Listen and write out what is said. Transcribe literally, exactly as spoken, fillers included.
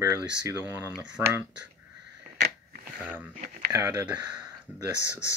Barely see the one on the front. Um, added this.